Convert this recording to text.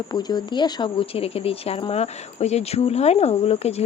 পুজো দিয়ে সব গুছিয়ে রেখে দিয়েছি। আর মা ওই যে ঝুল হয় না, ওগুলোকে।